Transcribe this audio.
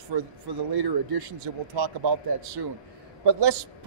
For the later editions, and we'll talk about that soon. But let's